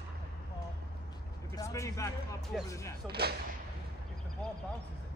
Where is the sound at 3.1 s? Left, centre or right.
Right.